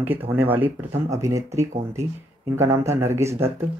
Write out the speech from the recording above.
अंकित होने वाली प्रथम अभिनेत्री कौन थी? इनका नाम था नरगिस दत्त।